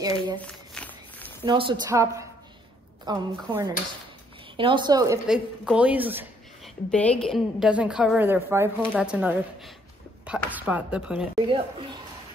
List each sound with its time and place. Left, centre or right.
0.0 s a woman's voice: centre
0.4 s walk: centre
1.4 s a woman's voice: centre
5.2 s speech: centre
6.9 s a woman's voice: centre
11.3 s a woman's voice: centre